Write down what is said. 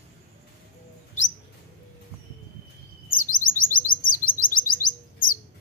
(no speech)